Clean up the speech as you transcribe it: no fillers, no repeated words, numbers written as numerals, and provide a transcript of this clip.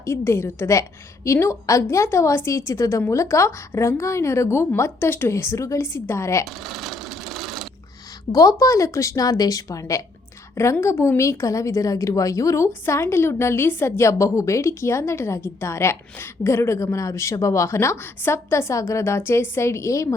ಇದ್ದೇ ಇರುತ್ತದೆ. ಇನ್ನು ಅಜ್ಞಾತವಾಸಿ ಚಿತ್ರದ ಮೂಲಕ ರಂಗಾಯಣ ರಘು ಮತ್ತಷ್ಟು ಹೆಸರು ಗಳಿಸಿದ್ದಾರೆ. ಗೋಪಾಲಕೃಷ್ಣ ದೇಶಪಾಂಡೆ ರಂಗಭೂಮಿ ಕಲಾವಿದರಾಗಿರುವ ಇವರು ಸ್ಯಾಂಡಲ್ವುಡ್ನಲ್ಲಿ ಸದ್ಯ ಬಹುಬೇಡಿಕೆಯ ನಟರಾಗಿದ್ದಾರೆ. ಗರುಡಗಮನ ವೃಷಭ ವಾಹನ, ಸಪ್ತಸಾಗರದಾಚೆ, ಸೈಡ್ ಎ.